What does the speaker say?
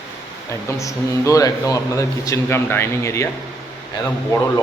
একদম সুন্দর, একদম আপনাদের kitchen cum dining area, একদম বড়।